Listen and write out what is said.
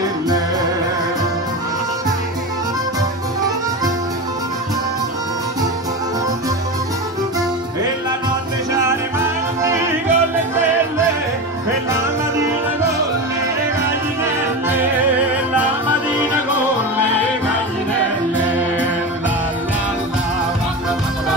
E la notte c'ha le mani con le stelle, e la mattina con le gallinelle, la mattina con le gallinelle, la la la.